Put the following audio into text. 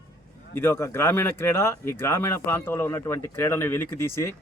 ఇది ఒక గ్రామీణ క్రీడ. ఈ గ్రామీణ ప్రాంతంలో ఉన్నటువంటి క్రీడను వెలికితీసి.